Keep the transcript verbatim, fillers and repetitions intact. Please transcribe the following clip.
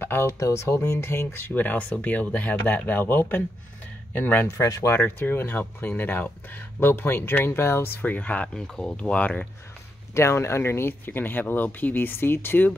Out those holding tanks, you would also be able to have that valve open and run fresh water through and help clean it out. Low point drain valves for your hot and cold water. Down underneath, you're gonna have a little P V C tube.